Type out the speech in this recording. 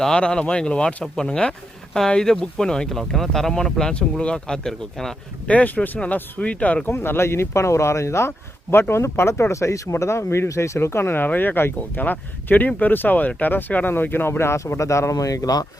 தாராளமாக எங்களை வாட்ஸ்அப் பண்ணுங்கள். இதை புக் பண்ணி வாங்கிக்கலாம். ஓகேங்களா? தரமான பிளான்ஸ் உங்களுக்காக காத்திருக்கு. ஓகேங்களா? டேஸ்ட் வச்சு நல்லா ஸ்வீட்டாக இருக்கும். நல்லா இனிப்பான ஒரு ஆரஞ்சு தான். பட் வந்து பழத்தோட சைஸ் மட்டும் தான் மீடியம் சைஸ் இருக்கும். ஆனால் நிறைய காய்க்கும். ஓகேங்களா? செடியும் பெருசாகாது. டெரஸ் கார்டன் வைக்கணும் அப்படின்னு ஆசைப்பட்டால் தாராளமாக வைக்கலாம்.